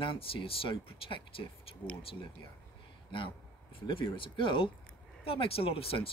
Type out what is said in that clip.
Nancy is so protective towards Olivia. Now, if Olivia is a girl, that makes a lot of sense.